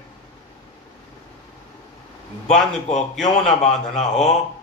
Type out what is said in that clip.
बंध को क्यों न बांधना हो।